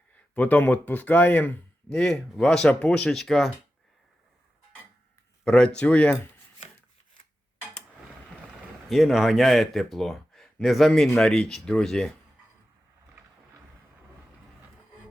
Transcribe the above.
Потім відпускаємо, і ваша пушечка працює і наганяє тепло. Незамінна річ, друзі.